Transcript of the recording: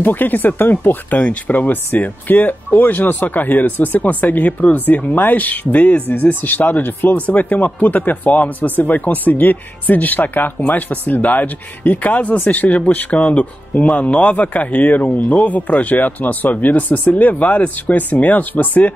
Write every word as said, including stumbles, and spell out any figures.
Por que que isso é tão importante para você? Porque hoje na sua carreira, se você consegue reproduzir mais vezes esse estado de flow, você vai ter uma puta performance, você vai conseguir se destacar com mais facilidade. E caso você esteja buscando uma nova carreira, um novo projeto na sua vida, se você levar esses conhecimentos, você